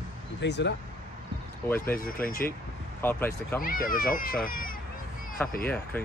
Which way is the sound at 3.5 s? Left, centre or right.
Left.